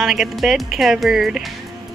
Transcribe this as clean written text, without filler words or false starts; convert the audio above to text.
I got the bed covered.